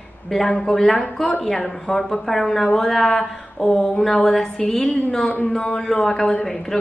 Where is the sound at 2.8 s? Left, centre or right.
Centre.